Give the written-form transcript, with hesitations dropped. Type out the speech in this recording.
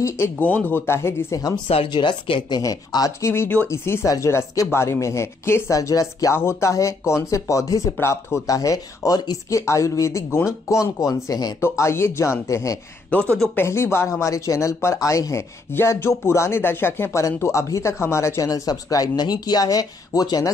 एक गोंद होता है जिसे हम सर्जरस कहते हैं। आज की वीडियो इसी सर्जरस के बारे में है कि सर्जरस क्या होता है, कौन से पौधे से प्राप्त होता है और इसके आयुर्वेदिक गुण कौन कौन से हैं। तो आइए जानते हैं। दोस्तों, जो पहली बार हमारे चैनल पर आए हैं या जो पुराने दर्शक हैं परंतु अभी तक हमारा चैनल सब्सक्राइब नहीं किया है, वो चैनल